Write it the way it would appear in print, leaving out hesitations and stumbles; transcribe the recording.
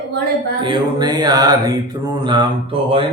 વડે ભાગી. એવું નહીં, આ રીતનું નામ તો હોય.